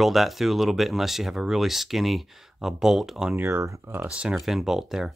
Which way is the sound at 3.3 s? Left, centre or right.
Right.